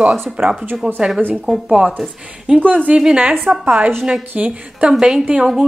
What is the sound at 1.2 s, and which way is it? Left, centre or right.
Speech, right.